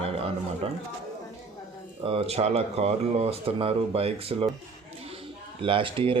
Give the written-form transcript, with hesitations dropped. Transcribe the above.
అనమాట. చాలా కార్లు వస్తున్నారు, బైక్స్లో. Last year.